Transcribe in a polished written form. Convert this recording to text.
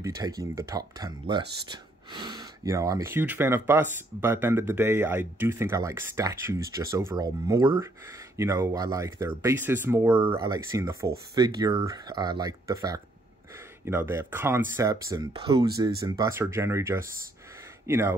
Be taking the top 10 list. You know, I'm a huge fan of busts, but at the end of the day, I do think I like statues just overall more. You know, I like their bases more. I like seeing the full figure. I like the fact, you know, they have concepts and poses, and busts are generally just, you know,